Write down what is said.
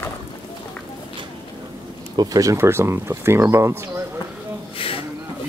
Go fishing for some femur bones.